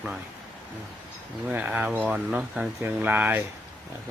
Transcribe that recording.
หน่อย แม่อาวรเนาะทางเชียงราย